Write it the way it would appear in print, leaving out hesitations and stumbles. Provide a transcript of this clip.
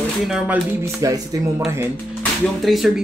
Ito yung normal BBs guys, ito yung mumurahin. Yung Tracer